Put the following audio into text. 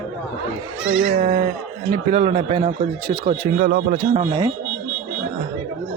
So ఇవి అన్ని పిల్లలు ఉన్నాయి పైన, కొద్దిగా చూసుకోవచ్చు. ఇంకా లోపల చాలా ఉన్నాయి.